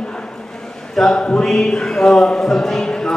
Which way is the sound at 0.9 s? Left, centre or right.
Centre.